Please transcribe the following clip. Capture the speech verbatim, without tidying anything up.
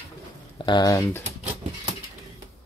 And.